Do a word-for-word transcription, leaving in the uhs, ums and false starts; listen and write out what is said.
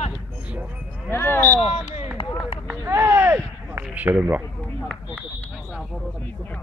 siedem dwa.